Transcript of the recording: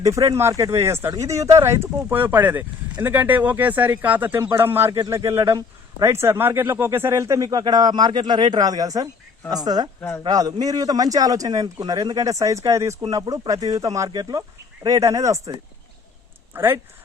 Different market వే చేస్తాడు. ఇది యుత రైతుకు ఉపయోగపడేది. ఎందుకంటే ఒకేసారి ఖాతా తెంపడం, మార్కెట్లోకి వెళ్ళడం, రైట్ సార్? మార్కెట్లోకి ఒకేసారి వెళ్తే మీకు అక్కడ మార్కెట్లో రేట్ రాదు కదా సార్? వస్తుందా? రాదు. మీరు యుత మంచి ఆలోచన ఎందుకున్నారు. ఎందుకంటే సైజ్ కాయ తీసుకున్నప్పుడు ప్రతి యుత మార్కెట్లో రేట్ అనేది వస్తుంది, రైట్?